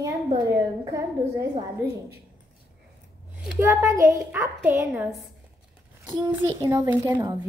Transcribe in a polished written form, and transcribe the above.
Branca dos dois lados, gente. E eu paguei apenas R$ 15,99.